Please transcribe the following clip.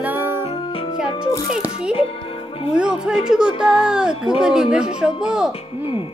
小猪佩奇，我要拆这个蛋，看看里面是什么。